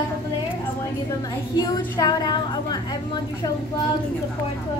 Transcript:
Over there, I want to give them a huge shout out. I want everyone to show love and support to